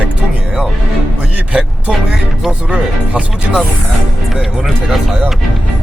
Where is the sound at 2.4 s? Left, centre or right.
Centre.